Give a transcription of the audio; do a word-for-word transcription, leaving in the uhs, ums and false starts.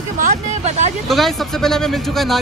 के बाद में बता दिया। तो गाइस सबसे पहले हमें मिल चुका है।